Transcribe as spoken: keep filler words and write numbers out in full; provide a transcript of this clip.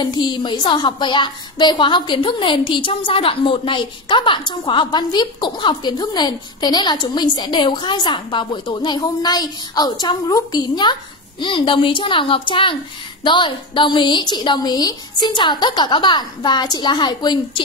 Thì mấy giờ học vậy ạ? Về khóa học kiến thức nền thì trong giai đoạn một này, các bạn trong khóa học Văn vi ai pi cũng học kiến thức nền. Thế nên là chúng mình sẽ đều khai giảng vào buổi tối ngày hôm nay ở trong group kín nhá. Ừ, đồng ý chưa nào Ngọc Trang? Rồi, đồng ý, chị đồng ý. Xin chào tất cả các bạn và chị là Hải Quỳnh. Chị